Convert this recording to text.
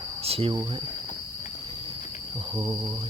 ชิลฮะ โอ้โห